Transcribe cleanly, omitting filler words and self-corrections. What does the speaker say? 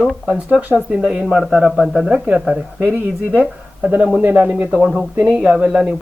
ಕನ್ಸ್ಟ್ರಕ್ಷನ್ಸ್ದಿಂದ ಏನು ಮಾಡ್ತಾರಪ್ಪ ಅಂತಂದ್ರೆ ಕೇಳ್ತಾರೆ. ವೆರಿ ಈಸಿ ಇದೆ. ಅದನ್ನು ಮುಂದೆ ನಾನು ನಿಮಗೆ ತೊಗೊಂಡು ಹೋಗ್ತೀನಿ. ಯಾವೆಲ್ಲ ನೀವು.